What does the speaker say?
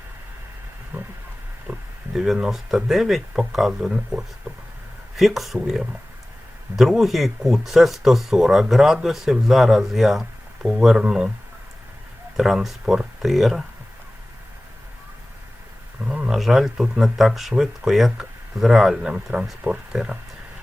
Ну, тут 99 показує, ось тут. Фіксуємо. Другий кут — це 140 градусів. Зараз я поверну транспортир. Ну, на жаль, тут не так швидко, як з реальним транспортиром.